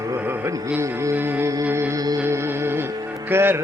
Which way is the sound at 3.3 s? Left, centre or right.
Right.